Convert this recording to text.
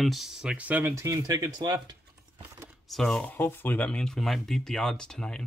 It's like 17 tickets left. So hopefully that means we might beat the odds tonight.